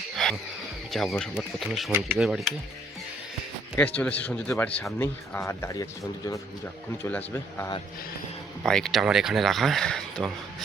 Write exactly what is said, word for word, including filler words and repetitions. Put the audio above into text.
যাবো সবার প্রথমে সঞ্জুদের বাড়িতে। ঠিক আছে, চলে এসেছে সঞ্জুদের বাড়ির সামনেই, আর দাঁড়িয়ে আছে সঞ্জুর জন্য। সঞ্জু এক্ষুনি চলে আসবে। আর বাইকটা আমার এখানে রাখা, তো।